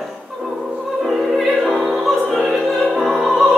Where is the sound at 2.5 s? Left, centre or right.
Centre.